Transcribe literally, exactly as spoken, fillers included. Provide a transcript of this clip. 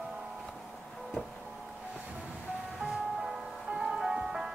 (no speech)